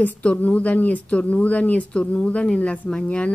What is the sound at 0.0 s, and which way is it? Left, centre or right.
Speech, left.